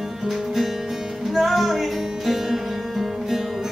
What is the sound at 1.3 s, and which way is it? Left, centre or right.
Music, centre.